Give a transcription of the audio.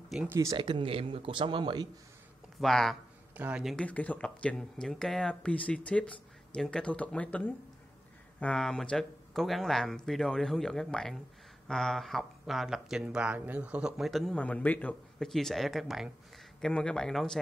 Những chia sẻ kinh nghiệm về cuộc sống ở Mỹ và những cái kỹ thuật lập trình, những cái PC tips, những cái thủ thuật máy tính. Mình sẽ cố gắng làm video để hướng dẫn các bạn học lập trình và những thủ thuật máy tính mà mình biết được để chia sẻ cho các bạn. Cảm ơn các bạn đón xem.